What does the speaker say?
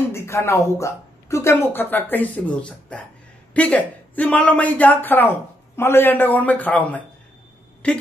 दिखाना होगा, क्योंकि हमको खतरा कहीं से भी हो सकता है। ठीक है, यदि मान लो मैं जहां खड़ा हूं, मान लो ये अंडरग्राउंड में खड़ा हूं मैं, ठीक।